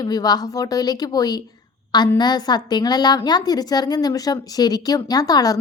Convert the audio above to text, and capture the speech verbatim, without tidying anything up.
വിവാഹ ഫോട്ടോയിലേക്ക് പോയി. അന്ന് സത്യങ്ങളെല്ലാം ഞാൻ തിരിച്ചറിഞ്ഞ നിമിഷം ശരിക്കും ഞാൻ തളർന്നു.